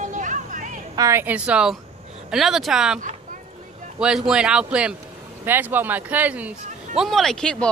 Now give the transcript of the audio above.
All right, and so another time was when I was playing basketball with my cousins. Well, more like kickball.